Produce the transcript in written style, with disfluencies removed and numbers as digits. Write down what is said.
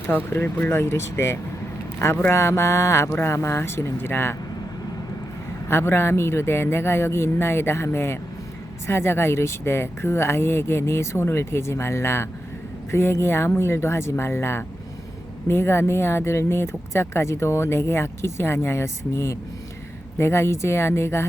그를 불러 이르시되 아브라함아 아브라함아 하시는지라. 아브라함이 이르되 내가 여기 있나이다 하매 사자가 이르시되 그 아이에게 네 손을 대지 말라. 그에게 아무 일도 하지 말라. 네가 네 아들 네 독자까지도 내게 아끼지 아니하였으니 내가 이제야 네가.